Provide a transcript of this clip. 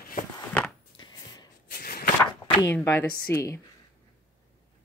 Being by the sea.